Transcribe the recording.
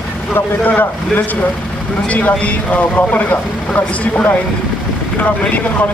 ఒక పెద్దగా విలేజ్ నుంచి అది ప్రాపర్గా ఒక డిస్ట్రిక్ట్ కూడా అయింది. ఇక్కడ మెడికల్ కాలేజ్.